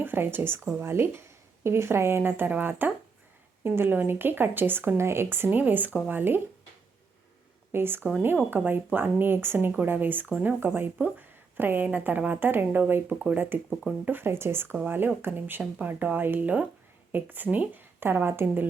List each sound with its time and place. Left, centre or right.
0.0 s a woman's voice: right
7.7 s a woman's voice: right